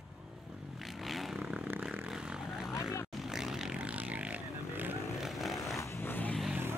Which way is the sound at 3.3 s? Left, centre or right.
Centre.